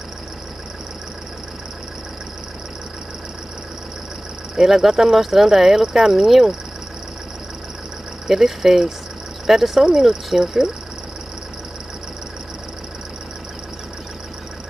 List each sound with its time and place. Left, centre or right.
4.6 s speech: centre
8.3 s speech: centre